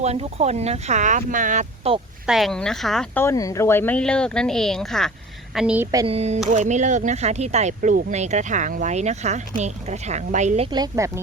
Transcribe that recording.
วนทุกคนนะคะมาตกแต่งนะคะ ต้นรวยไม่เลิกนั่นเองค่ะ อันนี้เป็นรวยไม่เลิกนะคะ ที่ต่ายปลูกในกระถางไว้นะคะนี่กระถางใบเล็ก ๆ แบบนี้